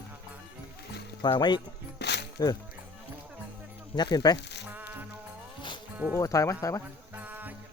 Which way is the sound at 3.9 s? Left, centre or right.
Left.